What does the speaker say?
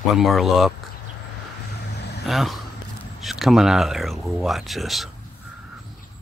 One more look. Well, she's coming out of there. We'll watch this.